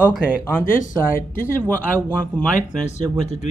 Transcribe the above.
Okay, on this side, this is what I want for my fencer with the